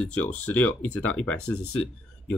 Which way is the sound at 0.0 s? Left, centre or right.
Left.